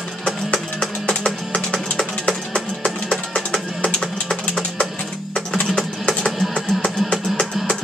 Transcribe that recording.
(no speech)